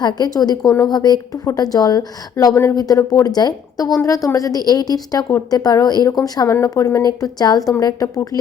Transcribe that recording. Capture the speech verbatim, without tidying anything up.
থাকে, যদি কোনোভাবে একটু ফোঁটা জল লবণের ভিতরে পড়ে যায়। তো বন্ধুরা, তোমরা যদি এই টিপসটা করতে পারো, এরকম সামান্য পরিমাণে একটু চাল তোমরা একটা পুটলি।